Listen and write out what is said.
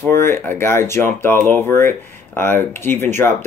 For it. A guy jumped all over it. Even dropped.